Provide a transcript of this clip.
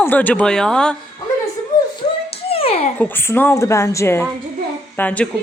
Aldı acaba ya? Ama nasıl bulsun ki? Kokusunu aldı bence. Bence de. Bence.